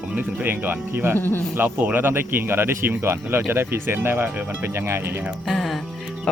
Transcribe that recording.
ผมนึกถึงตัวเองก่อนที่ว่า เราปลูกแล้วต้องได้กินก่อนเราได้ชิมก่อนแล้วเราจะได้present ได้ว่าเออมันเป็นยังไงอย่างเงี้ยครับ อ่า